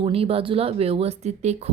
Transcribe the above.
दोन्ही बाजूला व्यवस्थित ते.